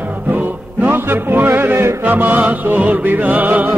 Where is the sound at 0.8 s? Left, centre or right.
Right.